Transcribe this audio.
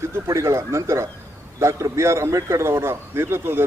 ತಿದ್ದುಪಡಿಗಳ ನಂತರ doctor BR Ambedkar ಅವರ ನೇತೃತ್ವದಲ್ಲಿ.